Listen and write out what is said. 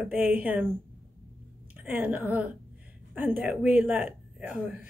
Obey him, and that we let